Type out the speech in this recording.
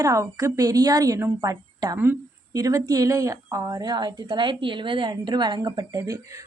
பெரியார் எனும் பட்டம் 27/6/1970 அன்று வழங்கப்பட்டது.